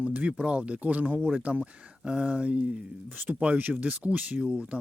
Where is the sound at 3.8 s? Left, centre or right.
Right.